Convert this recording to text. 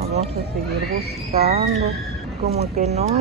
Vamos a seguir buscando. Como que no.